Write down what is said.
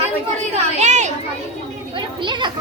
এই, ওটা খুলে দেখো।